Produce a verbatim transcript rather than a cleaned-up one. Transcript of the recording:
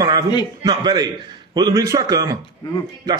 Lá, viu? Não, pera aí. Vou dormir em sua cama. Hum. Dá.